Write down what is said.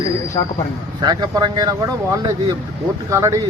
శాఖ పరంగా. శాఖ పరంగా అయినా కూడా వాళ్ళే కోర్టుకు ఆల్రెడీ.